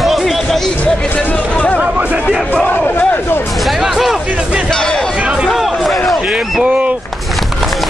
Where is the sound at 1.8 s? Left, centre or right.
Right.